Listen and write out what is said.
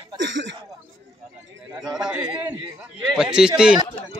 25-3।